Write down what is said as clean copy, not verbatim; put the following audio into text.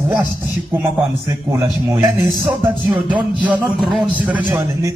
Watched Xi kuma ku a mi se kula ximoyeni. And he saw that you are not grown spiritually. Ni.